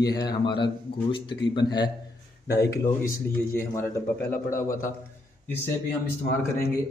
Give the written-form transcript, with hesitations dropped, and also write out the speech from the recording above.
ये है हमारा गोश्त तकरीबन है 2.5 किलो, इसलिए ये हमारा डब्बा पहला पड़ा हुआ था, इससे भी हम इस्तेमाल करेंगे।